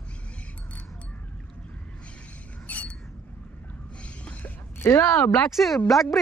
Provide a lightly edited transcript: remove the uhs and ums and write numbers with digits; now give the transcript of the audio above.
Yeah, black.